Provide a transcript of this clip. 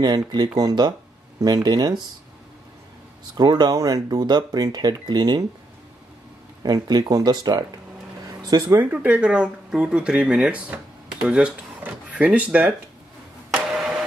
And click on the maintenance. Scroll down and do the print head cleaning and click on the start. So it's going to take around 2 to 3 minutes. So just finish that.